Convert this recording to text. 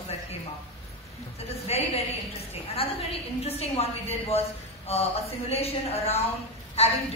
That came up. So it was very, very interesting. Another very interesting one we did was a simulation around having